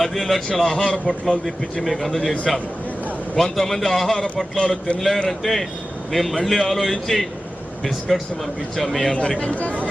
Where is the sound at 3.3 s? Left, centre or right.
Centre.